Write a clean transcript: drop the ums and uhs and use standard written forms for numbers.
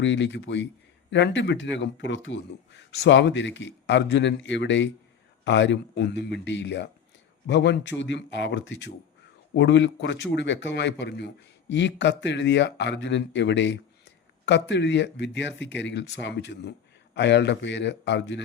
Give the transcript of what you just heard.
മുറിയിലേക്ക് പോയി 2 മിനിറ്റിനകം പുറത്തു വന്നു. സ്വാമി തിരക്കി, അർജുനൻ എവിടെ? ആരും ഒന്നും മിണ്ടിയില്ല. ഭഗവാൻ ചോദ്യം ആവർത്തിച്ചു. ഒടുവിൽ കുറച്ചുകൂടി വ്യക്തമായി പറഞ്ഞു, ഈ കത്തെഴുതിയ അർജുനൻ എവിടെ? കത്തെഴുതിയ വിദ്യാർത്ഥിക്കരികിൽ സ്വാമി ചെന്നു. അയാളുടെ പേര് അർജുനൻ.